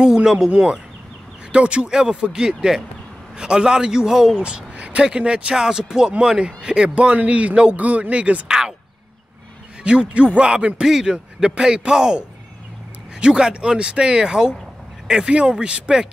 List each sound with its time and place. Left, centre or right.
0.0 s a man's voice: centre
1.5 s speech: right
1.9 s a man's voice: centre
4.4 s speech: right
7.2 s speech: right
8.5 s a man's voice: centre
9.8 s speech: right
10.8 s a man's voice: centre